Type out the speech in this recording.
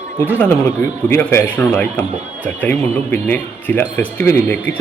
പുതുതലമുറക്ക് പുതിയ ഫാഷനുകളായി കമ്പം. ചട്ടയും മുണ്ടും പിന്നെ ചില ഫെസ്റ്റിവലിലേക്ക്.